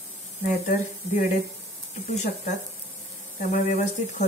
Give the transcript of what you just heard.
नाहीतर धिरडे तुटू शकतात, त्यामुळे व्यवस्थित.